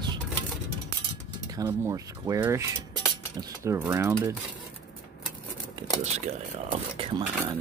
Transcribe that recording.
Kind of more squarish instead of rounded. Get this guy off. Come on.